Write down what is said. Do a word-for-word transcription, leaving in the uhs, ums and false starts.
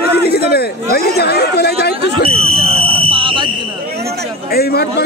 হয়ে গেছে, হয়ে গেছে, চলে যাই একটু। এই মাঠ।